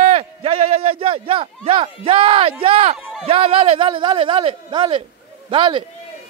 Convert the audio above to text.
Ya, ya, ya, ya, ya, ya, ya, ya, ya, ya, dale, dale, dale, dale, dale, dale.